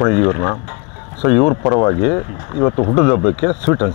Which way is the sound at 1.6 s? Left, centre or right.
Left.